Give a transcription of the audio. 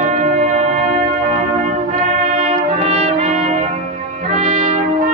Automatic na.